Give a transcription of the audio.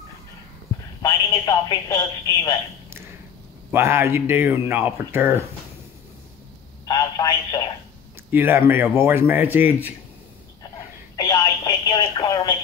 My name is Officer Steven. Well, how you doing, officer? I'm fine, sir. You left me a voice message? Yeah, I checked your record, Mr.